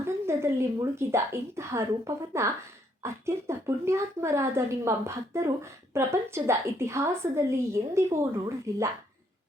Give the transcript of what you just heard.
ಆನಂದದಲ್ಲಿ ಮುಳುಗಿದ ಇಂತಹ ರೂಪವನ್ನು ಅತ್ಯಂತ ಪುಣ್ಯಾತ್ಮರಾದ ನಿಮ್ಮ ಭಕ್ತರು ಪ್ರಪಂಚದ ಇತಿಹಾಸದಲ್ಲಿ ಎಂದಿಗೂ ನೋಡಲಿಲ್ಲ.